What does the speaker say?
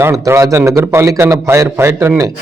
જાણ તળાજા નગરપાલિકાના ફાયર ફાઇટરને.